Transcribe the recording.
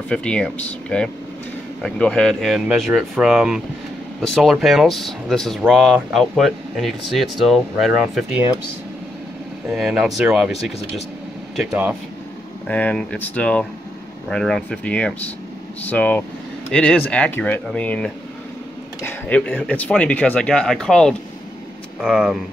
50 amps. Okay, I can go ahead and measure it from the solar panels. This is raw output, and you can see it's still right around 50 amps. And now it's zero, obviously, because it just kicked off, and it's still right around 50 amps. So it is accurate. I mean, it's funny because I called.